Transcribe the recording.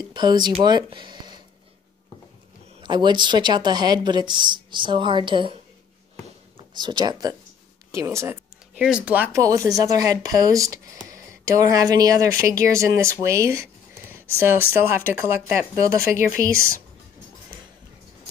Pose you want. I would switch out the head, but it's so hard to switch out the... Give me a sec. Here's Blackbolt with his other head posed. Don't have any other figures in this wave, so still have to collect that Build-A-Figure piece.